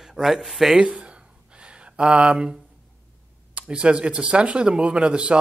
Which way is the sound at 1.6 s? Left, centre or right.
Right.